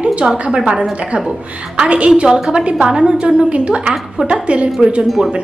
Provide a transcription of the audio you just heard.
জলখাবার বানানো দেখাবো। আর এই জলখাবারটি বানানোর জন্য কিন্তু এক ফোঁটা তেলের প্রয়োজন পড়বে না।